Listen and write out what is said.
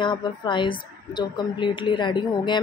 यहाँ पर फ्राइज़ जो कम्प्लीटली रेडी हो गए हैं।